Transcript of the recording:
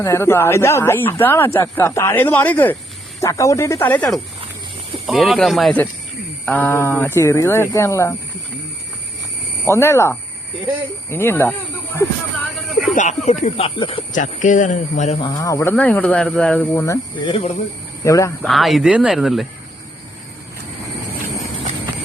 നേരെ താഴെ. ഇതാണാ ചക്ക. താഴേന്ന് മാറിയേക്ക്, ചക്ക പൊട്ടിയിട്ട് തലേ ചാടും. ദേ നിക്കണ അമ്മായച്ചൻ. ആ ചെറിയതൊക്കെയാണല്ലോ. ഒന്നേ ഉള്ളാ, ഇനിയുണ്ടാ? ചക്ക ഏതാണ് മരം? ആ, അവിടെ ഇങ്ങോട്ട് താഴത്ത് താഴത്ത് പോകുന്നെ. എവിടാ? ആ, ഇതേന്നായിരുന്നല്ലേ?